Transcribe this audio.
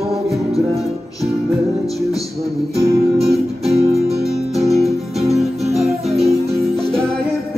Jutra neće svanuti. Šta je